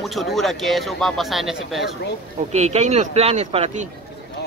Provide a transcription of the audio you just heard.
Mucho duda que eso va a pasar en ese peso. Ok, ¿qué hay en los planes para ti?